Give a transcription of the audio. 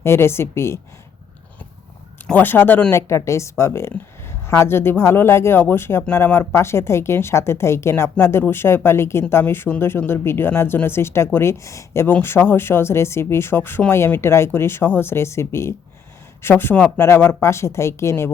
Recipe. অসাধারণ একটা test পাবেন। আর যদি ভালো লাগে অবশ্যই আপনারা আমার পাশে থাকেন, সাথে থাকেন। আপনাদের উৎসাহ পালে কিন্তু আমি সুন্দর সুন্দর ভিডিও আনার জন্য চেষ্টা করি এবং সহজ সহজ রেসিপি সবসময় আমি ট্রাই করি, সহজ রেসিপি সবসময় আপনারা আমার পাশে থাকেন। এবং